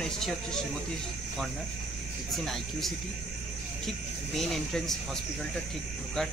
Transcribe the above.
এসছি হচ্ছে Shrimati corner, it's in IQ city. ঠিক মেইন এন্ট্রেন্স হসপিটালটা ঠিক ঢোকার।